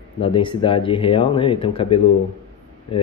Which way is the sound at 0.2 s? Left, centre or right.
Centre.